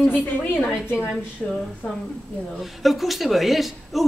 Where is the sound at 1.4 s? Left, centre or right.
Centre.